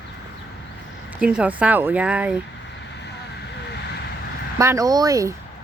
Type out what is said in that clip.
กินข้าวเช้ายาย บ้านโอ้ย